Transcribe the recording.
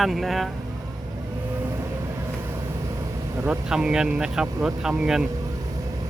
นะฮะ รถทำเงินนะครับ รถทำเงิน